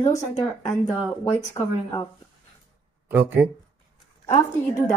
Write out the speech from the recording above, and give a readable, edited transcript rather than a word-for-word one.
Center and the whites covering up. Okay. After you do that,